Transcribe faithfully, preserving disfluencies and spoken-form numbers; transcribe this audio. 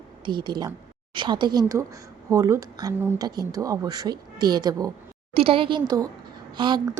দিয়ে দিলাম। সাথে কিন্তু হলুদ আর নুনটা কিন্তু অবশ্যই দিয়ে দেবো। লতিটাকে কিন্তু একদম।